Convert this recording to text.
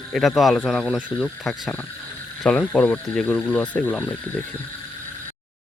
এটা তো আলোচনা কোনো সুযোগ থাকছে না। চলেন পরবর্তী যে গরুগুলো আছে এগুলো আমরা একটু দেখি।